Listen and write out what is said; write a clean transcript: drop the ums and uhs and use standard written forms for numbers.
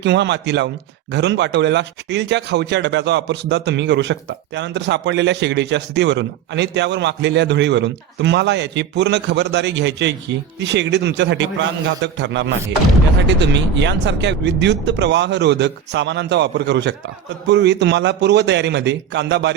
किंवा माती लावून घरून पाठवलेला स्टीलच्या खाऊच्या डब्याचा वापर सुद्धा तुम्ही करू शकता. त्यानंतर सापडलेल्या शेगडीच्या स्थितीवरून आणि त्यावर माखलेल्या धुळीवरून तुम्हाला याची पूर्ण खबरदारी घ्यायची आहे की ती शेगडी तुमच्यासाठी प्राणघातक ठरणार नाही. त्यासाठी तुम्ही यांसारख्या विद्युत प्रवाहरोधक सामानांचा वापर करू शकता. तत्पूर्वी तुम्हाला पूर्वतयारीमध्ये कांदा बारीक.